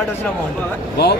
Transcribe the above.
వచ్చినా బాగుంటుంది.